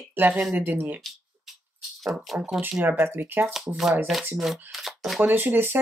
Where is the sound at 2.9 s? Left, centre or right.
Right.